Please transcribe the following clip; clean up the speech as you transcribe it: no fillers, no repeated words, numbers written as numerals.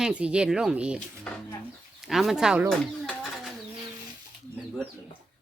ห้งสีเย็นลงอีก เอามันเศร้าลง มันเบิดเลย